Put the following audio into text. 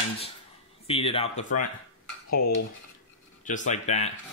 And feed it out the front hole just like that.